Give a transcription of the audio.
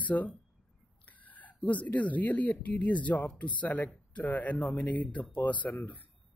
Sir, because it is really a tedious job to select and nominate the person.